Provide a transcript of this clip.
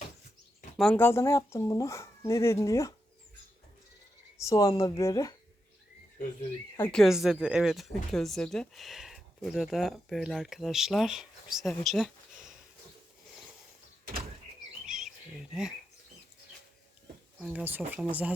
Mangalda ne yaptın bunu? Ne deniliyor? Soğanla biberi. Közledik. Ha, közledi. Evet, közledi. Burada da böyle arkadaşlar. Güzelce. Şöyle. Mangal soframızı.